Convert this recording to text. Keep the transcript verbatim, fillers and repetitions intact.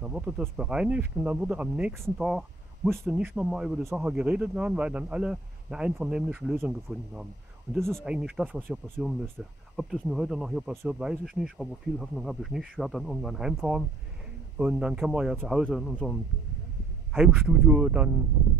Da wurde das bereinigt und dann wurde am nächsten Tag, musste nicht nochmal über die Sache geredet werden, weil dann alle eine einvernehmliche Lösung gefunden haben. Und das ist eigentlich das, was hier passieren müsste. Ob das nun heute noch hier passiert, weiß ich nicht, aber viel Hoffnung habe ich nicht. Ich werde dann irgendwann heimfahren und dann können wir ja zu Hause in unserem Heimstudio dann